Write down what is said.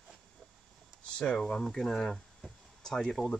So I'm gonna tidy up all the